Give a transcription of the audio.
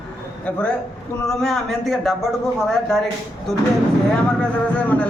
এরপরে কোনো রকমে আমি এখান থেকে ডাব্বা ডুব্বা ফালাই ডাইরেক্ট দৌড়ে আমার পেছে পেছে মানে।